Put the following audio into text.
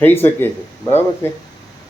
થઈ શકે છે, બરાબર છે.